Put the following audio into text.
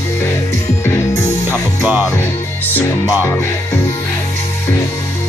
Pop a bottle, supermodel.